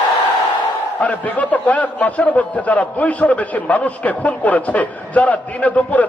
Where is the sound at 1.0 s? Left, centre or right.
Left.